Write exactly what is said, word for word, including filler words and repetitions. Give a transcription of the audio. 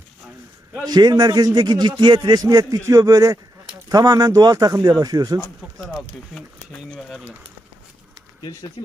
Şehir merkezindeki ciddiyet, resmiyet bitiyor böyle. Tamamen doğal takılmaya başlıyorsun. Abi çok daraltıyor. Şunun şeyini bir ayarla. Genişleteyim.